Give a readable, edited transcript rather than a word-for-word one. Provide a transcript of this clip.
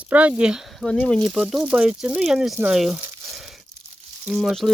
Справді, вони мені подобаються. Ну, я не знаю, можливо.